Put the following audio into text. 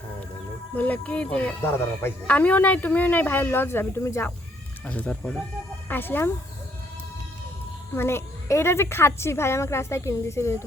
বললো কি যে আমিও নাই তুমিও নাই, ভাইয়ের লজ যাবে, তুমি যাও। আচ্ছা, তারপরে? আসলাম, মানে এইটা যে খাচ্ছি, ভাই আমাকে রাস্তায় কিনে দিয়েছিল।